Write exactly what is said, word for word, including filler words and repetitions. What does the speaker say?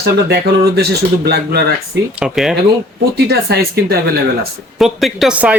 আমরা দেখানোর উদ্দেশ্যে শুধু ব্ল্যাক গুলা রাখছি। ওকে এবং প্রতিটা সাইজ কিন্তু অ্যাভেলেবেল আছে। প্রত্যেকটা সাইজ।